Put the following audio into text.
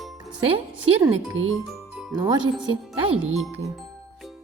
Це сірники, ножиці та ліки.